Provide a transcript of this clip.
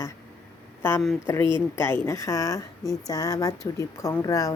ตำตีนไก่นะคะ นี่จ้าวัตถุดิบของเรา